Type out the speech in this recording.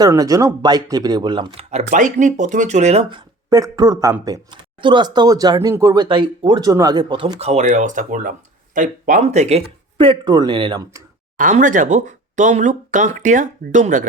কারণের জন্য বাইক নিয়ে বেরিয়ে পড়লাম। আর বাইক নিয়ে প্রথমে চলে এলাম পেট্রোল পাম্পে। এত রাস্তা ও জার্নি করবে, তাই ওর জন্য আগে প্রথম খাবারের ব্যবস্থা করলাম। তাই পাম্প থেকে পেট্রোল নিয়ে নিলাম। আমরা যাব তমলুক কাঁকটিয়া ডোমরা।